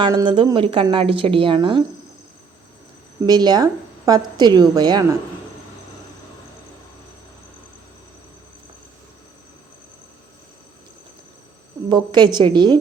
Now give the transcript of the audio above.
കാണുന്നതും ഒരു കണ്ണാടി ചെടിയാണ്. വില 10 രൂപയാണ്. ബൊക്കെ ചെടി.